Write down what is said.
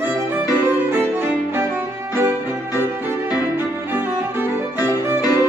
(no speech)